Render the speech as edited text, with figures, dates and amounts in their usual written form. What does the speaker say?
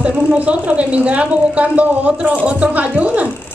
Hacemos nosotros que emigramos buscando otras ayudas.